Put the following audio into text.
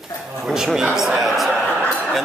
Which means that.